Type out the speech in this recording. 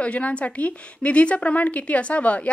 योजनांसाठी निधीचं प्रमाण किती असावं?